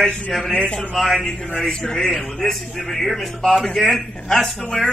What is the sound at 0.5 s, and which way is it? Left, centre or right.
Speech, left.